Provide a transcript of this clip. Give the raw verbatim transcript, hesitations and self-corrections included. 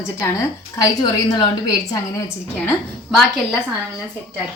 വെച്ചിട്ടാണ് കൈ ചൊറിയുന്നുള്ളതുകൊണ്ട് പേടിച്ച് അങ്ങനെ വെച്ചിരിക്കുകയാണ്. ബാക്കി എല്ലാ സാധനങ്ങളും ഞാൻ സെറ്റാക്കി.